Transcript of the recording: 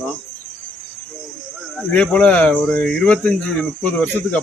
இதே போல் ஒரு 25-30 வருஷத்துக்கு.